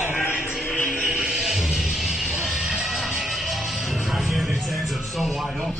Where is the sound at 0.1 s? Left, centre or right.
Left.